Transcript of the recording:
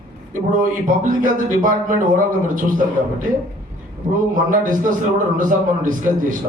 ఇప్పుడు ఈ public health department ఓవరాల్గా మీరు చూస్తారు కాబట్టి ఇప్పుడు మొన్న డిస్కస్లో కూడా రెండుసార్లు మనం డిస్కస్ చేసినాం.